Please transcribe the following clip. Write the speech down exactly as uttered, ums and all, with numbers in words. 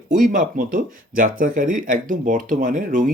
ওই মাপ মতো যাত্রাকারীর একদম বর্তমানে রঙিন।